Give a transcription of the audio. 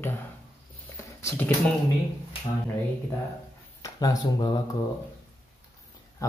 Udah sedikit menguning. Nah, ini kita langsung bawa ke.